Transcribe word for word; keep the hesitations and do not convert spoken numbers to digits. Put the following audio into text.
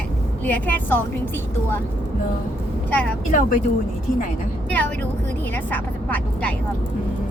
เหลือแค่สองถึงสี่ตัว เนอะ ใช่ครับ ที่เราไปดูนี่ที่ไหนนะ ที่เราไปดูคือที่รักษาพันธุ์ป่าดงใหญ่ครับ อืม